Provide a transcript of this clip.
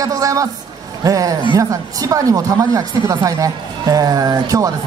がとうございます。皆さん千葉にもたまには来てくださいね。今日はです。